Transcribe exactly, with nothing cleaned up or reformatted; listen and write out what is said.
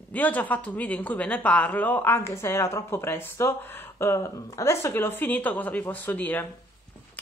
Vi ho già fatto un video in cui ve ne parlo, anche se era troppo presto. Uh, adesso che l'ho finito, cosa vi posso dire?